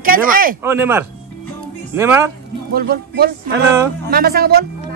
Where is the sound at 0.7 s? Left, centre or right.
Centre.